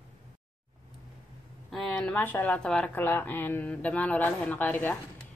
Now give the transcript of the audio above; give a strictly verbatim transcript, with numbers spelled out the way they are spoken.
Maasha Allah, tabaarakallah. Dhammaan walaalaheena qaaliga ah.